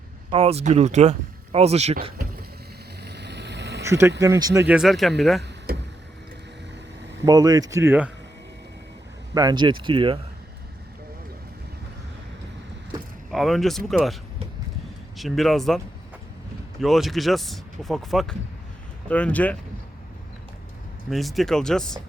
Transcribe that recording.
Az gürültü, az ışık. Şu teknenin içinde gezerken bile balığı etkiliyor. Bence etkiliyor. Av öncesi bu kadar. Şimdi birazdan yola çıkacağız ufak ufak. Önce mezit yakalayacağız.